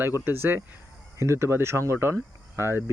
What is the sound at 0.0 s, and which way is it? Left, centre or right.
Speech, right.